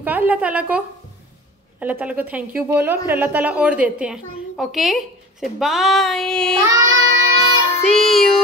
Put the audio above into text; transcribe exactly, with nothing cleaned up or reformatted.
अल्लाह ताला को, अल्लाह ताला को thank you बोलो, फिर अल्लाह ताला और देते हैं। Okay, say bye, see you.